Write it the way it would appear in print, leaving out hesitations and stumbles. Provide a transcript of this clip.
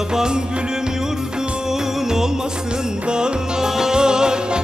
Yaban gülüm yurdun olmasın dağlar.